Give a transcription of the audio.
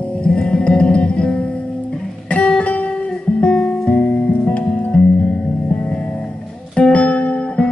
(no speech)